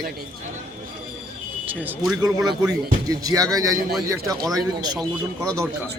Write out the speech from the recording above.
পরিকল্পনা করি যে জিয়াগঞ্জ আজিমগঞ্জে একটা অরাজনৈতিক সংগঠন করা দরকার।